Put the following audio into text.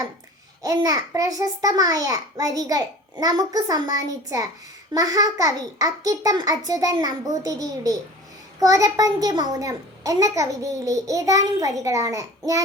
എന്ന പ്രശസ്തമായ വരികൾ നമുക്ക് സമ്മാനിച്ച മഹാകവി അക്കിത്തം അച്യുതൻ നമ്പൂതിരിയുടെ കോരപ്പന്റെ മൗനം എന്ന കവിതയിലെ ഏതാനും വരികളാണ് ഞാൻ.